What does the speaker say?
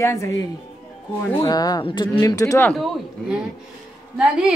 Anza yeye kuona. Ah, ni mtoto wako? Nani?